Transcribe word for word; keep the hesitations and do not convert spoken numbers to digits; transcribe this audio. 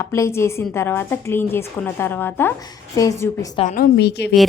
Apply చేసిన తర్వాత, clean చేసుకున్న తర్వాత ఫేస్ చూపిస్తాను మీకే. వేరే.